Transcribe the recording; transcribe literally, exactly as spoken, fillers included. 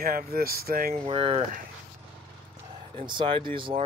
Have this thing where inside these large